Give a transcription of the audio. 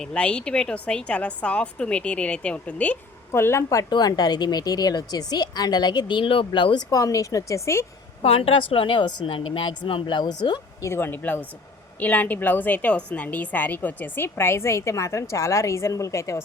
Light weight వస్తాయి, చాలా soft material అయితే ఉంటుంది. కొల్లం పట్టు అంటారు ఇది మెటీరియల్ వచ్చేసి. అండ్ అలాగే దీనిలో బ్లౌజ్ కాంబినేషన్ వచ్చేసి కాంట్రాస్ట్లోనే వస్తుందండి మ్యాక్సిమం బ్లౌజు. ఇదిగోండి బ్లౌజ్, ఇలాంటి బ్లౌజ్ అయితే వస్తుందండి ఈ శారీకి వచ్చేసి. ప్రైస్ అయితే మాత్రం చాలా రీజనబుల్గా అయితే వస్తుంది.